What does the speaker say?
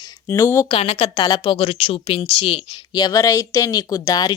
నువ్వు కనుక తలపొగరు చూపించి ఎవరైతే నీకు దారి